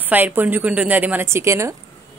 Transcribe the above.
Fire పుంజుకుంటుంది అది మన chicken.